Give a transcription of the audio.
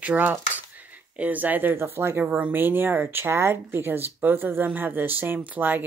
Dropped is either the flag of Romania or Chad, because both of them have the same flag.